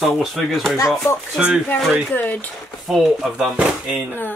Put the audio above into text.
Star Wars figures. We've got 2, 3, 4 of them in.